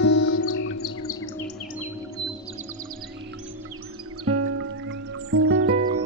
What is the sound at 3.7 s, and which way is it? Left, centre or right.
Music, right.